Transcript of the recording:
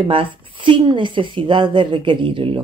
Demás sin necesidad de requerirlo.